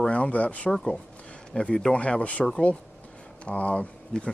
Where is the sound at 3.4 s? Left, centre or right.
Left.